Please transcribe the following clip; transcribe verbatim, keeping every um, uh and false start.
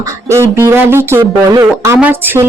এই বিড়ালিকে বলো আমার ছেলে।